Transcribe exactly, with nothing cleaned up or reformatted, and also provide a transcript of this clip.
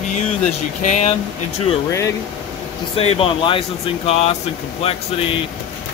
P Us as you can into a rig to save on licensing costs and complexity.